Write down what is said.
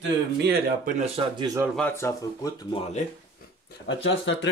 Mierea până s-a dizolvat, s-a făcut moale. Aceasta trebuie.